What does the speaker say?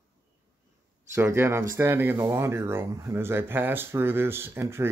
So again, I'm standing in the laundry room, and as I pass through this entry